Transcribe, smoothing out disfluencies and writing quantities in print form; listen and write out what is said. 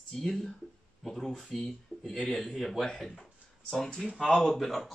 Steel مضروب في ال area اللي هي ب1 سنتي. هعوض بالأرقام.